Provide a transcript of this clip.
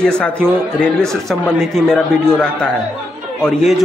ये साथियों, रेलवे से संबंधित ही मेरा वीडियो रहता है। और ये जो